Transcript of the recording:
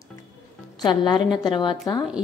చల్లారిన తర్వాత.